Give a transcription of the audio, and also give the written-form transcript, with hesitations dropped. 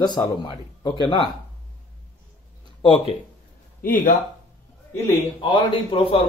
Solve ಮಾಡಿ, ಓಕೆನಾ? Okay, ಈಗ ಇಲ್ಲಿ ಆಲ್ರೆಡಿ ಪ್ರೊಫಾರ್ಮಾ.